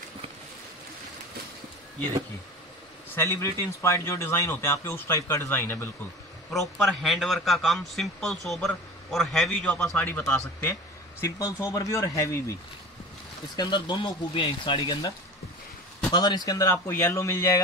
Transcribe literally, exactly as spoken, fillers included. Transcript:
ये देखिए celebrity inspired जो डिजाइन होते हैं आपके, उस टाइप का डिजाइन है, बिल्कुल प्रॉपर हैंडवर्क का काम, सिंपल सोबर और हैवी जो आप साड़ी बता सकते हैं, सिंपल सोबर भी और हैवी भी, इसके अंदर दोनों खूबियां इस साड़ी के अंदर। कलर इसके अंदर आपको येलो मिल जाएगा।